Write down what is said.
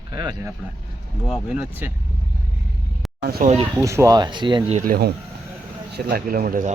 કયો છે આપણા ગોવા ભાઈનો જ છે. માણસો હજી પૂછવા આવે સીએનજી એટલે હું કેટલા કિલોમીટર.